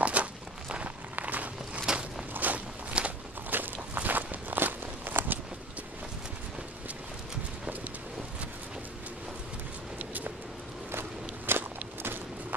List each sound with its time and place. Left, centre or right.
0.0 s walk: right
1.8 s walk: centre
2.3 s walk: right
3.0 s walk: right
3.4 s walk: right
10.9 s walk: right